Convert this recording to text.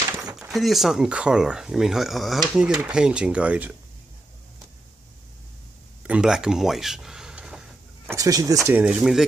Pity it's not in colour. I mean, how can you get a painting guide in black and white? Especially this day and age. I mean, they